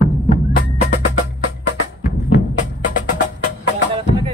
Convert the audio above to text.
(no speech)